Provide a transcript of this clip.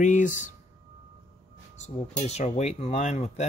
So we'll place our weight in line with that.